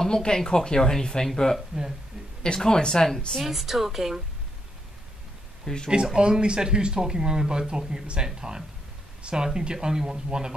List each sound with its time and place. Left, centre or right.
0.0 s speech: centre
3.3 s a woman's voice: centre
5.7 s speech: centre
6.1 s a woman's voice: right